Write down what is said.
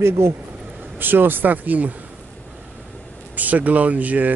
Biegu przy ostatnim przeglądzie.